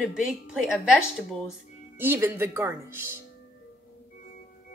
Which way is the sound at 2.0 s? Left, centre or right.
Centre.